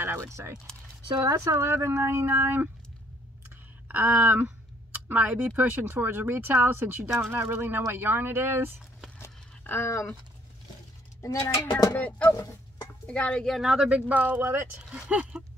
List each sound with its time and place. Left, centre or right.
0.0 s keys jangling: right
0.3 s speech: right
3.4 s a sound: right
4.9 s speech: right
9.2 s a sound: left
11.1 s speech: left
11.9 s speech: left
13.5 s speech: centre
13.8 s speech: centre
14.8 s speech: centre